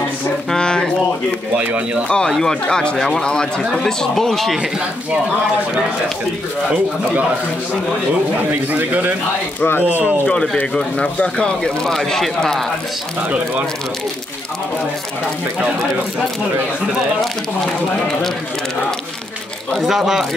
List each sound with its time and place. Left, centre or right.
0.5 s a sound: centre
2.0 s speech: centre
8.5 s a man's voice: right
10.7 s speech: centre
19.7 s speech: centre